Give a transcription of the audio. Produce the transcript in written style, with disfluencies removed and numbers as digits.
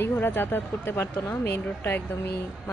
ঘোড়া যাতায়াত করতে পারতো না, মেইন রোডটা একদমই।